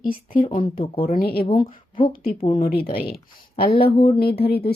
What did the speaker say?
স্থির অন্তঃকরণে এবং ভক্তিপূর্ণ হৃদয়ে। আল্লাহর নির্ধারিত।